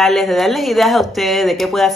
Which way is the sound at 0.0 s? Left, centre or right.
Centre.